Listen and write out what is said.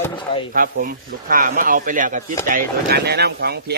ชัย ครับผมลูกค้ามาเอาไปแล้วก็ติดใจโดยการแนะนำของพี่